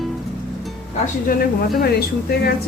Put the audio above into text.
কাশির জন্য ঘুমাতে পারিনি, শুতে গেছে।